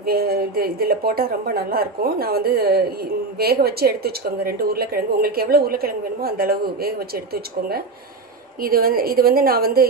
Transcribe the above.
இதில் போட்டால் ரொம்ப நல்லாயிருக்கும். நான் வந்து வேக வச்சு எடுத்து வச்சுக்கோங்க. 2 உருளைக்கிழங்கு, உங்களுக்கு எவ்வளோ உருளைக்கிழங்கு வேணுமோ அந்த அளவு வேக வச்சு எடுத்து வச்சுக்கோங்க. இது வந்து நான் வந்து